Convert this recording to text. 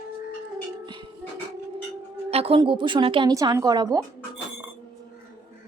এখন গোপু সোনাকে আমি চান করাবো।